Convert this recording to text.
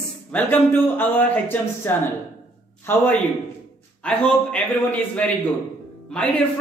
Welcome to our HM's channel. How are you? I hope everyone is very good. My dear